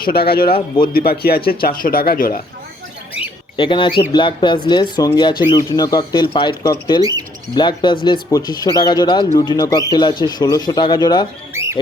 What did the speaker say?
টাকা জোড়া, বদ্যি পাখি আছে 400 টাকা জোড়া। এখানে আছে ব্ল্যাক প্যাজলেস, সঙ্গে আছে lutino cockatiel, pied cockatiel. Black patchless 2500 টাকা জোড়া, লুটিনো ককটেল আছে 1600 টাকা জোড়া।